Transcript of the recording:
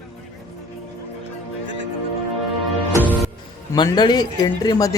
मंडळी, एंट्रीमध्ये.